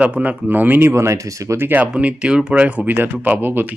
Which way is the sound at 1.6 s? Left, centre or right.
Right.